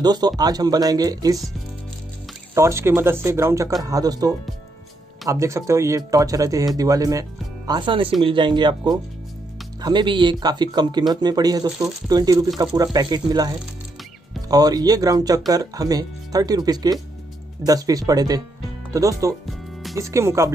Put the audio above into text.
दोस्तों आज हम बनाएंगे इस टॉर्च की मदद से ग्राउंड चक्कर। हाँ दोस्तों, आप देख सकते हो ये टॉर्च रहती है दिवाली में, आसानी से मिल जाएंगे आपको। हमें भी ये काफ़ी कम कीमत में पड़ी है दोस्तों, 20 रुपीज़ का पूरा पैकेट मिला है। और ये ग्राउंड चक्कर हमें 30 रुपीज़ के 10 पीस पड़े थे। तो दोस्तों इसके मुकाबले।